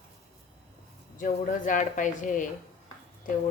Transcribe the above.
जेवढं जाड पाहिजे तेवढं.